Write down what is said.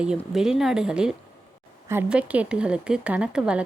வெளிநாடுகளில் அட்வகேட்டுகளுக்கு கணக்கு.